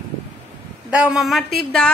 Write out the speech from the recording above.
দাও মামা, টিপ দাও।